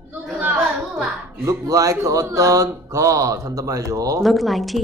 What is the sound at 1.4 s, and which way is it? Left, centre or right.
Speech, right.